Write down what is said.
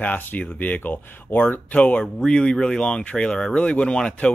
Capacity of the vehicle, or tow a really, really long trailer. I really wouldn't want to tow